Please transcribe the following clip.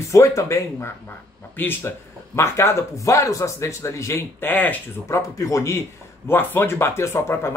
Foi também uma pista marcada por vários acidentes da Ligier em testes, o próprio Pironi, no afã de bater sua própria